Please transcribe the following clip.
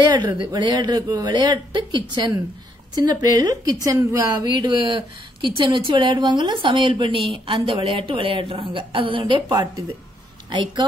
விளையாடுறது, விளையாட்டு கிச்சன். சின்ன பிள்ளைகள் கிச்சன் வீடு கிச்சன் வச்சு விளையாடுவாங்கல்ல, சமையல் பண்ணி அந்த விளையாட்டு விளையாடுறாங்க. அதனுடைய பாட்டு இது. ஐ.